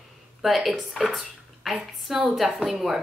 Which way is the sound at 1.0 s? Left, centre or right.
Centre.